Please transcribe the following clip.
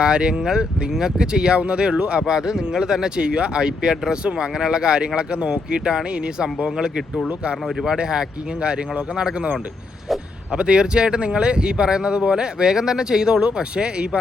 കാര്യങ്ങൾ നിങ്ങൾക്ക് ചെയ്യാവുന്നതേ ഉള്ളൂ. അപ്പോൾ അത് നിങ്ങൾ തന്നെ ചെയ്യുക. IP അഡ്രസ്സും അങ്ങനെയുള്ള കാര്യങ്ങളൊക്കെ നോക്കിയിട്ടാണ് ഇനി സംഭവങ്ങൾ കിട്ടുള്ളൂ. കാരണം ഒരുപാട് ഹാക്കിങ്ങും കാര്യങ്ങളൊക്കെ നടക്കുന്നതുകൊണ്ട്. അപ്പോൾ തീർച്ചയായിട്ടും നിങ്ങൾ ഈ പറയുന്നത് പോലെ വേഗം തന്നെ ചെയ്തോളൂ. പക്ഷേ ഈ